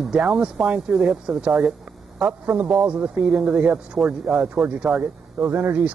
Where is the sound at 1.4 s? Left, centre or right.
Centre.